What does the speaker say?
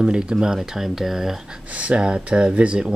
Limited amount of time to visit.